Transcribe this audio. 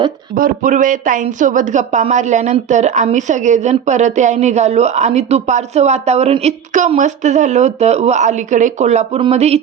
भरपूर वेळ ताईंसोबत गप्पा मारल्यानंतर आम्ही सगळेजण परत याय निघालो आणि दुपारचं वातावरण इतकं मस्त झालं होतं व अलीकडे कोल्हापूरमध्ये.